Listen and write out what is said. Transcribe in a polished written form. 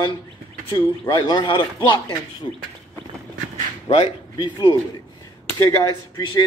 1, 2, right? Learn how to block and swoop, right? Be fluid with it. Okay, guys, appreciate it.